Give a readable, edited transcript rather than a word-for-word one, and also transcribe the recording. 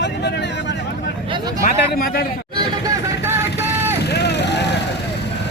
ಮಾತಾಡ್ರಿ, ಮಾತಾಡ್ರಿ.